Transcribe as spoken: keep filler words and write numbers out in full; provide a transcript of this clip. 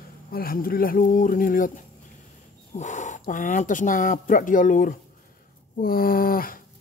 Alhamdulillah lur, ini lihat. Uh, pantas nabrak dia lur. Wah.